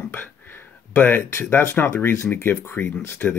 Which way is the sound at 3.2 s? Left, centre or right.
Left.